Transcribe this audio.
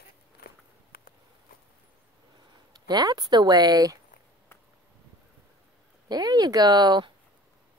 That's the way. There you go.